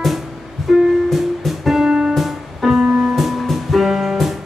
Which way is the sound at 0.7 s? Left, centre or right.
Centre.